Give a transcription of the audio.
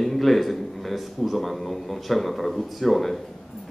In inglese, me ne scuso, ma non c'è una traduzione.